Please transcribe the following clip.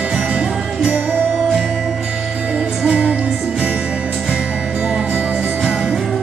It's hunting season at last.